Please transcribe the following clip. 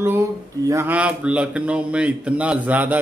लोग यहाँ लखनऊ में इतना ज़्यादा।